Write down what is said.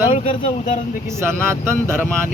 उदाहरण देखील. सनातन धर्माने.